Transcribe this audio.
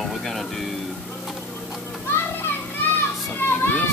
We're gonna do something real.